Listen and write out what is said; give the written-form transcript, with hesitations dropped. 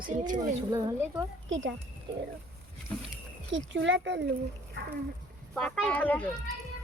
কিটা কি চুলা তেল নেবো? পাতাই ভালো।